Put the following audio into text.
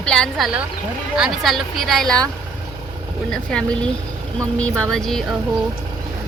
Plan झालं, आम्ही चाललो फिरायला, पूर्ण फॅमिली, मम्मी, बाबाजी, अहो.